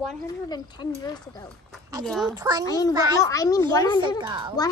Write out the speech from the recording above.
110 years ago. I think 25 years ago.